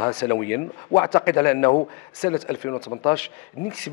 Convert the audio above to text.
سنويا، واعتقد على انه سنة 2018.